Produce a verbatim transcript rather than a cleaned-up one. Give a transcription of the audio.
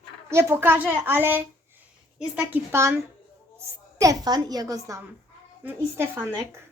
Nie pokażę, ale jest taki pan Stefan, ja go znam. No i Stefanek.